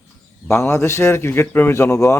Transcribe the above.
বাংলাদেশের ক্রিকেট প্রেমী জনগণ।